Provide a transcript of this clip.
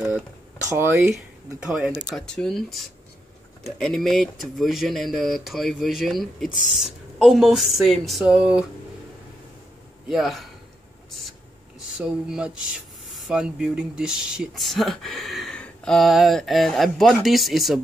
The toy and the cartoons, the animate version and the toy version, it's almost same. So yeah, it's so much fun building this shit. And I bought this, it's a